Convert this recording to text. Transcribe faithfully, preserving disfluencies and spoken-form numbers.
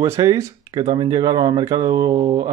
V seis, que también llegaron al mercado.